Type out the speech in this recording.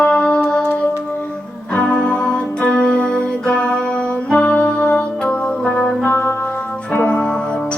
A ty go, matulu, w płaczu.